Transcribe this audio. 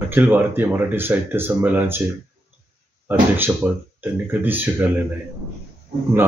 अखिल भारतीय मराठी साहित्य संमेलनाचे अध्यक्षपद त्यांनी कधीच स्वीकारले नाही.